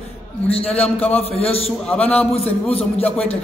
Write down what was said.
Mu linnya lya Mukama waffe Yesu, abanambuuza ebibuuzo mujja kweteka.